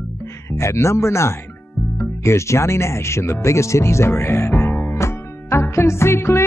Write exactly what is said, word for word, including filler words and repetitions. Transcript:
At number nine, here's Johnny Nash and the biggest hit he's ever had. I can see clear.